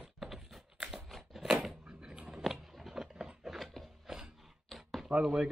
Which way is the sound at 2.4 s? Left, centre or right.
Centre.